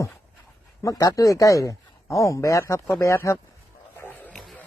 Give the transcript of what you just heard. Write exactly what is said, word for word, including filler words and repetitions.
มากัดด้วยใกล้เลยเอาแบดครับก็แบดครับ